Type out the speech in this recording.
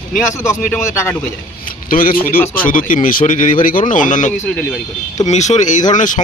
নিয়ে আসলে 10 মিনিটের মধ্যে টাকা ঢুকে যায়। তুমি কি শুধু কি মিশোরই ডেলিভারি করো না অন্যান্য? মিশোরই ডেলিভারি করি। তো মিশোর এই ধরনের।